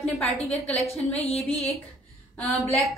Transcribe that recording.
अपने party wear collection में ये भी एक ब्लैक।